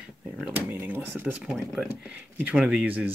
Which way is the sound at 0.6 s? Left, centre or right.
Right.